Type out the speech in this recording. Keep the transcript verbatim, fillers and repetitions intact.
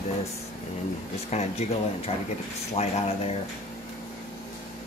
This and just kind of jiggle it and try to get it to slide out of there.